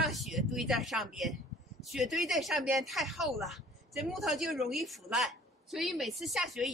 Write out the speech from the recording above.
让雪堆在上边，雪堆在上边太厚了，这木头就容易腐烂，所以每次下雪。